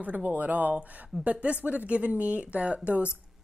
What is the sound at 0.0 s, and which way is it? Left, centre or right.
A woman's voice, right.